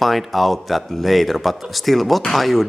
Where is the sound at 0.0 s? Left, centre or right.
Centre.